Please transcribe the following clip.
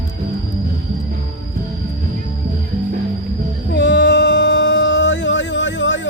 Oi, oi, oi, oi.